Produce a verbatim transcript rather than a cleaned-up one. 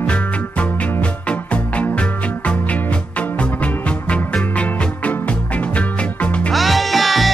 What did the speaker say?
(no speech)